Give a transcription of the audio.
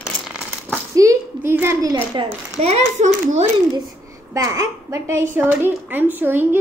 See, these are the letters. There are some more in this bag, but I showed you. I'm showing you.